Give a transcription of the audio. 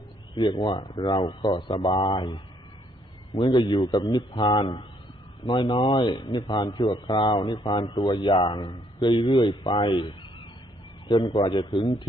เรียกว่าเราก็สบาย เหมือนกับอยู่กับนิพพาน น้อยๆนิพพานชั่วคราวนิพพานตัวอย่างเรื่อยๆไป จนกว่าจะถึง